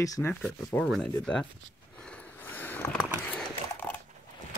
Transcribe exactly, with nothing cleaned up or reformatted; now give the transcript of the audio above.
Jason after it before when I did that.